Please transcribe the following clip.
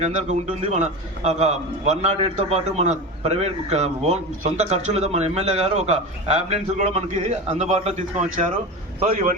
అందరికీ ఉంటుంది. మన ఒక 108తో పాటు మన ప్రైవేట్ ఓన్ సొంత ఖర్చులతో మన ఎమ్మెల్యే గారు ఒక అంబులెన్స్ కూడా మనకి అందుబాటులో తీసుకొని వచ్చారు. సో ఇవన్నీ.